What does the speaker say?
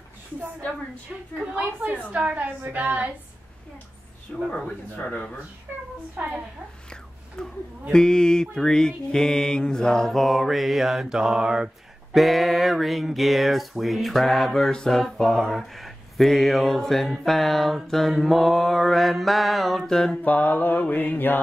Stubborn children. Can we please start over, guys? Yes. Sure, we can start over. Sure, we'll start over. We three kings of Orient are, bearing gifts we traverse afar. Fields and fountain, moor and mountain, following yon.